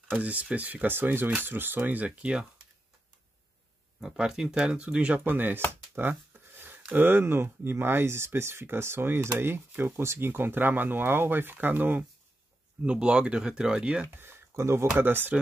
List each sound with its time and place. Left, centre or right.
0.1 s speech: right
4.0 s speech: centre
5.2 s speech: right
5.9 s a sound: right
6.9 s speech: right
12.8 s speech: centre
14.1 s speech: right
15.0 s speech: right